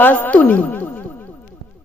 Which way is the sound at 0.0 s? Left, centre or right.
Left.